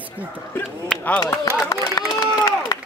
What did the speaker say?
Escuta. Aula.